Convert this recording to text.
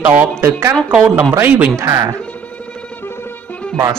តបទៅកាន់កូនដំរីវិញថា បើ